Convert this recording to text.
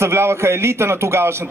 Представляваха елита на тогавашната.